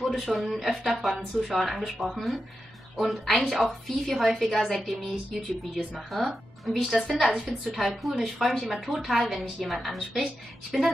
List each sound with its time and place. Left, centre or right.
0.0 s a woman's voice: centre